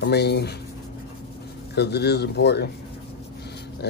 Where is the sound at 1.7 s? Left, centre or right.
Left.